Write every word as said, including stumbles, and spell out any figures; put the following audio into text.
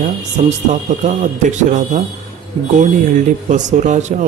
ಸಂಸ್ಥಾಪಕ ಅಧ್ಯಕ್ಷರಾದ ಗೋಣಿಹಳ್ಳಿ ಬಸವರಾಜ್.